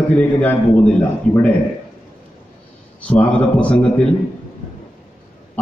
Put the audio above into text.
ലേക്ക് ഞാൻ പോകുന്നില്ല. ഇവിടെ സ്വാഗത പ്രസംഗത്തിൽ.